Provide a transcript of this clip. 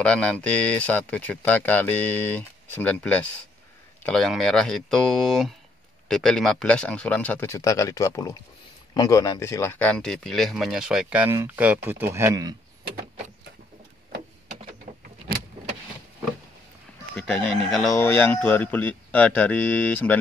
Nanti 1 juta kali 19. Kalau yang merah itu DP 15, angsuran 1 juta kali 20. Monggo nanti silahkan dipilih menyesuaikan kebutuhan. Bedanya ini, kalau yang 2000 dari 95.